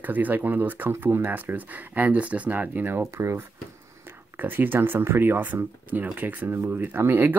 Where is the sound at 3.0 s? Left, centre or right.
Right.